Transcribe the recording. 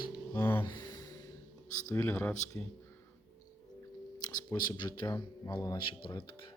Стиль графський спосіб життя мали наші предки.